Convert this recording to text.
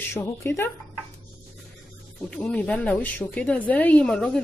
اهو كده، وتقومي بله وشه كده زي ما الراجل.